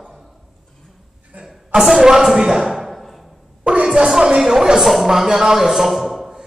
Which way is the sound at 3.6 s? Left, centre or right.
Right.